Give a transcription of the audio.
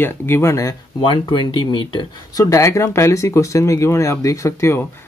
Given है 120 metre. So diagram पहले से क्वेश्चन में गिवन है, आप देख सकते हो।